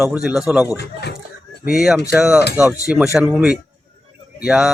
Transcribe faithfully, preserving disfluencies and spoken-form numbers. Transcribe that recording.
सोलापूर, जिल्हा सोलापूर. मी आमच्या गावची मशानभूमी या.